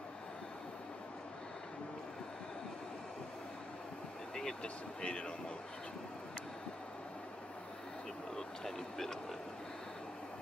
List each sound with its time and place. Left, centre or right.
5.0 s a man's voice: left
8.4 s speech: centre